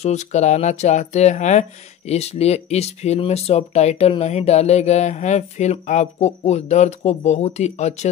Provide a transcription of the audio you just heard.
कराना चाहते हैं, इसलिए इस फिल्म में सबटाइटल नहीं डाले गए हैं। फिल्म आपको उस दर्द को बहुत ही अच्छे।